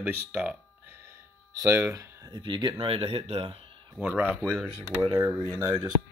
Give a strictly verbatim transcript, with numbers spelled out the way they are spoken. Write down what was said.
Be stopped. So if you're getting ready to hit the one of the right wheelers or whatever, you know, just